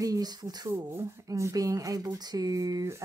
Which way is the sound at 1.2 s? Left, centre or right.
Right.